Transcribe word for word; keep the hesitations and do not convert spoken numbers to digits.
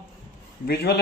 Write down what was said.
Visual.